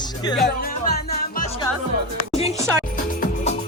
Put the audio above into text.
Gönlüm benden başkası. Bugünkü şarkı.